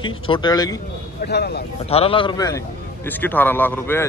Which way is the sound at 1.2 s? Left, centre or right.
Left.